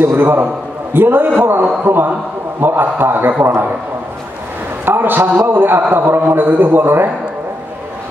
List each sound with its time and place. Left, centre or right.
0.0 s a man's voice: right
4.8 s a man's voice: right